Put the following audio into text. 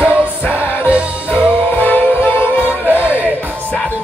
So sad and lonely, sad.